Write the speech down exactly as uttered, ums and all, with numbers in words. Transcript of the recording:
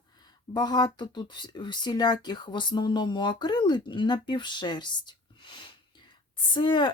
Багато тут всіляких, в основному акрили, напівшерсть. Це